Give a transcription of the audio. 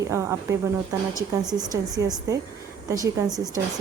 आप्पे बनवतानाची consistency असते तशी consistency.